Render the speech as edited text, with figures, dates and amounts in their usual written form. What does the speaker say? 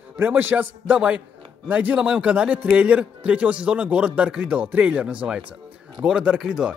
Прямо сейчас, давай, найди на моем канале трейлер третьего сезона «Город Дарк Риддла». Трейлер называется. «Город Дарк Риддла».